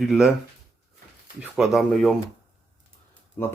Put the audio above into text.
I wkładamy ją na.